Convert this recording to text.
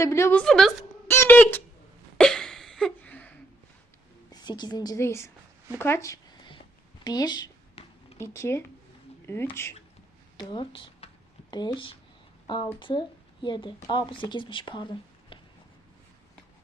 Biliyor musunuz? İnek. Sekizincideyiz. Bu kaç? 1, 2, 3, 4, 5, 6, 7. Aa, bu 8'miş, pardon.